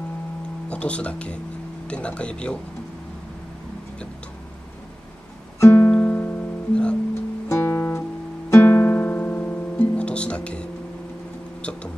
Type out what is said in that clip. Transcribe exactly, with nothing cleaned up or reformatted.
落とすだけで中指をピュッと落とすだけ、ちょっと。